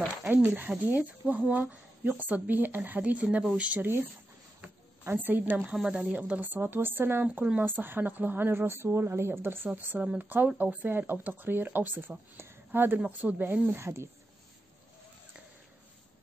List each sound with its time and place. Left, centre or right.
0.3 s speech: right
5.0 s speech: right
7.2 s speech: centre
9.7 s speech: centre; by 14.0 s right